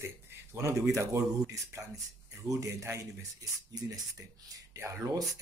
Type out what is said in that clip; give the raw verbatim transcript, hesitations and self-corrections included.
So one of the ways that God ruled this planet and ruled the entire universe is using a system. There are laws.